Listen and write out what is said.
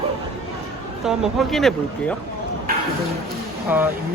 또 한번 확인해 볼게요. 지금 다.